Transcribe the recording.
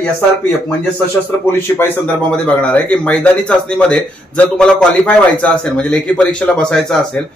SRPF म्हणजे सशस्त्र police शिपाई संदर्भामध्ये बघणार आहे की मैदानी चाचणीमध्ये जर तुम्हाला क्वालिफाय व्हायचं असेल, म्हणजे लेखी परीक्षेला बसायचं असेल.